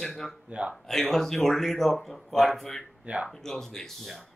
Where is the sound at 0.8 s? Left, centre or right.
Centre.